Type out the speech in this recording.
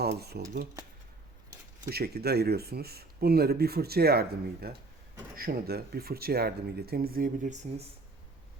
Sağlı sollu bu şekilde ayırıyorsunuz. Bunları bir fırça yardımıyla, şunu da bir fırça yardımıyla temizleyebilirsiniz.